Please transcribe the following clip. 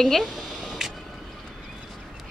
लेंगे।